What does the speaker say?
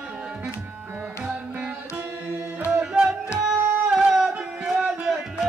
محمد.